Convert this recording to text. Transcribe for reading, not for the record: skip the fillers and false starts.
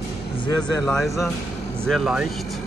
Sehr, sehr leise, sehr leicht.